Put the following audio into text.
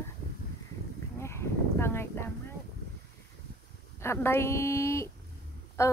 ដល់ថ្ងៃដាំហើយអាដី។